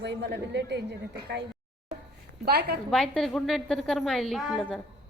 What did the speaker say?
बाई, मला बी लय टेन्शन येते काही. बाय का? बाय तरी, गुड नाईट तर कर माय लेकीला जरा.